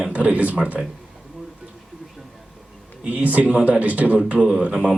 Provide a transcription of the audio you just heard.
ಅಂತ ರಿಲೀಸ್ ಮಾಡ್ತಾ ಇದ್ದೀವಿ. ಈ ಸಿನಿಮಾದ ಡಿಸ್ಟ್ರಿಬ್ಯೂಟ್ರು ನಮ್ಮ.